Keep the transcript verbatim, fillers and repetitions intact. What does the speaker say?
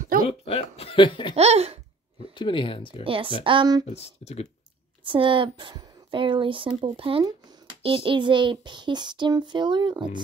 Oh. Too many hands here. Yes. Yeah, um. But it's, it's a good. It's a fairly simple pen. It is a piston filler. Let's